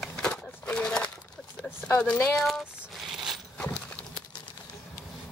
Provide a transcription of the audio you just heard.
Let's figure it out. What's this? Oh, the nails.